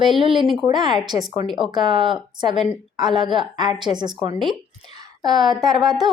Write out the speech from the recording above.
వెల్లుల్లిని కూడా యాడ్ చేసుకోండి. ఒక 7 అలాగా యాడ్ చేసేసుకోండి. తర్వాత.